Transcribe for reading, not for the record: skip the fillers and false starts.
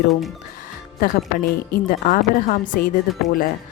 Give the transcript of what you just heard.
தகப்பனே, இந்த ஆபிரகாம் செய்தது போல.